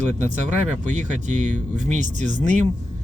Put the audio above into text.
На це время, поїхати і вместе з ним.